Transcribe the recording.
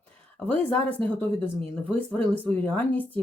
Ви зараз не готові до змін. Ви створили свою реальність.